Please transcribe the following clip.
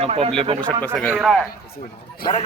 Public बघू शकता सगळं.